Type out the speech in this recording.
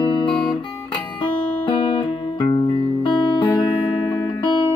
(no speech)